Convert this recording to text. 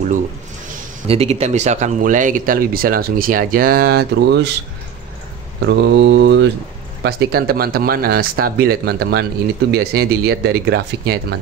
Jadi kita misalkan mulai, kita lebih bisa langsung isi aja, terus pastikan teman-teman stabil ya teman-teman. Ini tuh biasanya dilihat dari grafiknya ya teman.